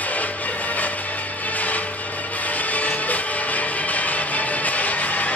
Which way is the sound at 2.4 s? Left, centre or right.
Left.